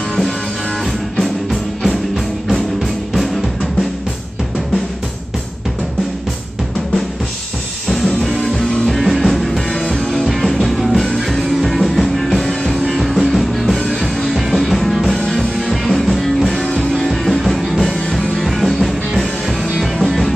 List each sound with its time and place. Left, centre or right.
1.1 s music: centre
8.0 s music: centre
9.8 s music: centre
10.2 s music: centre
16.6 s music: left
17.1 s music: centre